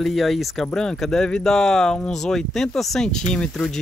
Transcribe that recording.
Ali a isca branca deve dar uns 80 centímetros de